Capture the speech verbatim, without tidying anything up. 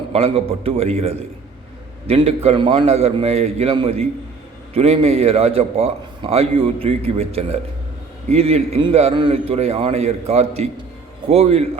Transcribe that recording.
வழங்கப்பட்டு வருகிறது. திண்டுக்கல் மாநகர் மேயர் இளமதி, துணை மேயர் ராஜப்பா ஆகியோர் துவக்கி வைத்தனர். இதில் இந்து அறநிலையத்துறை ஆணையர் கார்த்திக், கோவில்.